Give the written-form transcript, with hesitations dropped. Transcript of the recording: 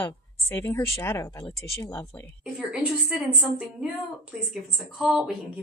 Saving Her Shadow by Letitia Lovely. If you're interested in something new, please give us a call. We can give